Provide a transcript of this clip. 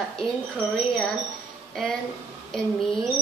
In Korean, and it means.